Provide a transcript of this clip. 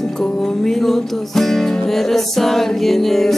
5 minutos, eres alguien.